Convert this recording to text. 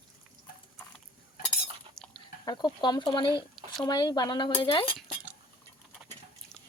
আর খুব কম সময়েই বানানো হয়ে যায়।